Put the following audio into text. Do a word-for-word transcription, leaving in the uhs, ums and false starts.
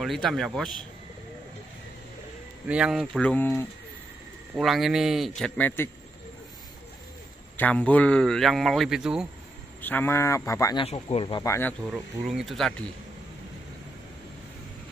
Hitam ya bos. Ini yang belum pulang ini Jetmatic jambul yang melip itu sama bapaknya Sogol, bapaknya burung itu tadi.